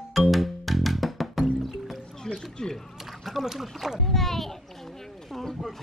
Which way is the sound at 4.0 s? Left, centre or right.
Centre.